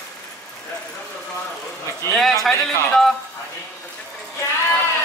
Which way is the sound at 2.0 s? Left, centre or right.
Left.